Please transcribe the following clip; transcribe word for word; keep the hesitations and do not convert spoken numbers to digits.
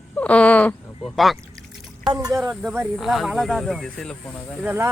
ஆ. இந்த மாதிரி இதெல்லாம் வலை தான். திசையில போனாதான். இதெல்லாம்.